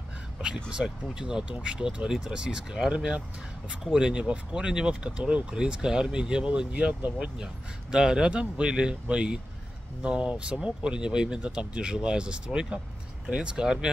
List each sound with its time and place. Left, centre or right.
0.7 s speech: centre
7.9 s speech: centre